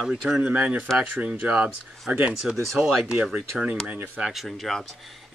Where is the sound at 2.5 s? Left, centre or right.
Centre.